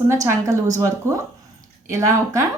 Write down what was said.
ఉన్న చంక లూజ్ వరకు ఇలా ఒక